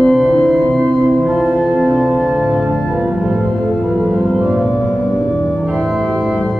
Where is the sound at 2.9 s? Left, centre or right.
Centre.